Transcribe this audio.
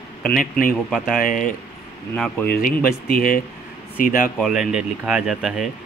Connect नहीं हो पाता है, ना कोई रिंग बजती है, सीधा कॉल एंडेड लिखा जाता है।